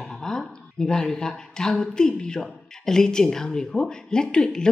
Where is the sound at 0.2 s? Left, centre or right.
Centre.